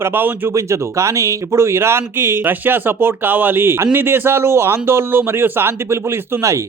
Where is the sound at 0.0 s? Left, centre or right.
Right.